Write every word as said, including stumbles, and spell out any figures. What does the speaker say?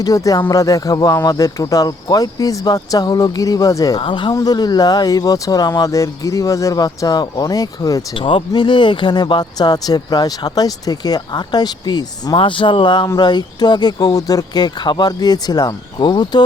ভিডিওতে আমরা দেখাবো আমাদের টোটাল কয় পিস বাচ্চা হলো গিরিবাজের। আলহামদুলিল্লাহ, এই বছর আমাদের গিরিবাজের বাচ্চা অনেক হয়েছে। সব মিলিয়ে এখানে বাচ্চা আছে প্রায় সাতাইশ থেকে আঠাইশ পিস। মাশাল্লাহ, আমরা একটু আগে কবুতরকে খাবার দিয়েছিলাম। কবুতর।